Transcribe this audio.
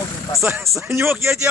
Санек, я тебя.